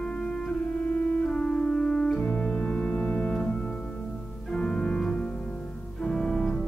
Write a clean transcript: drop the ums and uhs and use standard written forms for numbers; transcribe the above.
(no speech)